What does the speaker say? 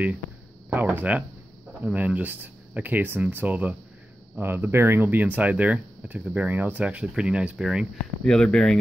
Powers that, and then just a case, and so the bearing will be inside there. I took the bearing out. It's actually a pretty nice bearing. The other bearing